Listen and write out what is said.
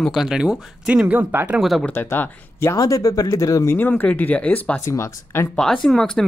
ಮುಖಾಂತರ ನೀವು ಸಿ ನಿಮಗೆ ಒಂದು ಪ್ಯಾಟರ್ನ್ ಗೊತ್ತಾಗ್ಬಿಡ್ತಾಯ್ತಾ. ಯಾವುದೇ ಪೇಪರಲ್ಲಿ there minimum criteria is passing marks, and passing marks.